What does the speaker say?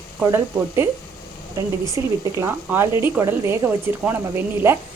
குடல் போட்டு 2 விசில் விட்டுக்கலாம். ஆல்ரெடி குடல் வேக வச்சுருக்கோம் நம்ம வெந்நில.